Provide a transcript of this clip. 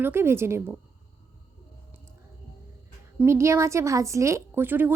ভেজে নেব। মিডিয়াম আঁচে ভাজলে কচুরিগুলো।